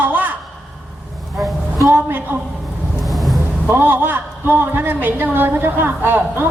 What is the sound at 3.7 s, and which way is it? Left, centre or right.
A woman's voice, right.